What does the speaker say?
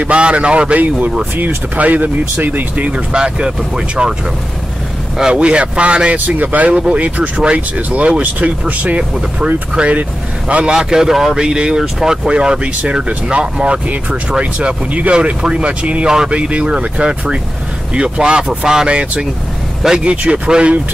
Buying an RV would refuse to pay them, you'd see these dealers back up and quit charging them. We have financing available, interest rates as low as 2% with approved credit. Unlike other RV dealers, Parkway RV Center does not mark interest rates up. When you go to pretty much any RV dealer in the country, you apply for financing, they get you approved.